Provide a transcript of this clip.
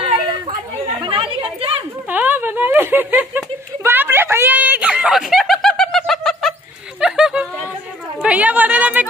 बना ली कंचन? हाँ बना ली। बाप रे भैया ये क्या हो गया? भैया बोले ना मैं।